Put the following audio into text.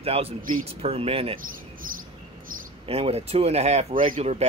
Thousand beats per minute. And with a 2.5 regular